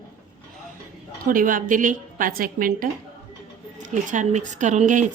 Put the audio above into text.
थोडी वाफ दिली 5-1 मिनटं. हे छान मिक्स करून घ्यायचं.